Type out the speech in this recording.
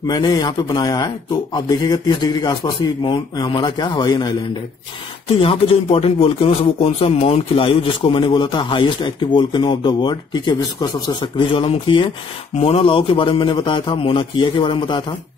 मैंने यहाँ पे बनाया है, तो आप देखिएगा 30 डिग्री के आसपास ही माउंट हमारा क्या हवाईयन आइलैंड है। तो यहाँ पे जो इंपॉर्टेंट वोल्केनो है वो कौन सा, माउंट किलायू, जिसको मैंने बोला था highest active volcano of the world, ठीक है, विश्व का सबसे सक्रिय ज्वालामुखी है। मोना लाओ के बारे में मैंने बताया था, मोना किया के बारे में बताया था।